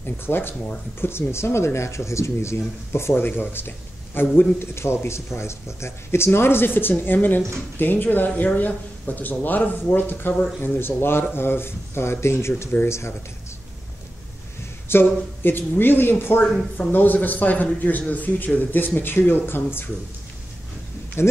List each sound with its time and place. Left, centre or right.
0.0 s speech: left
14.9 s speech: left
21.2 s speech: left